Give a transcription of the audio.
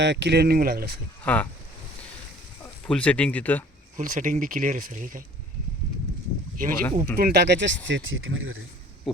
Clear निघू लागला sir. हां, फुल सेटिंग तिथं. फुल सेटिंग बी क्लिअर आहे सर. हे काय, हे म्हणजे ना? उपटून टाकायच्या स्थितीमध्ये होते.